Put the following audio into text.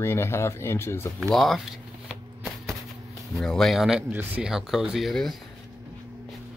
3.5 inches of loft. I'm gonna lay on it and just see how cozy it is.